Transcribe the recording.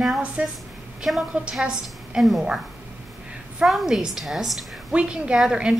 Analysis, chemical tests, and more. From these tests, we can gather